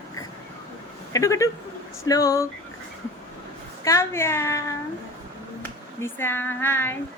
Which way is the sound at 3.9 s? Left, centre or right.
Centre.